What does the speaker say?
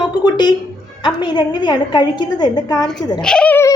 നോക്കൂ കുട്ടി, അമ്മ ഇതെങ്ങനെയാണ് കഴിക്കുന്നതെന്ന് കാണിച്ചു തരാം.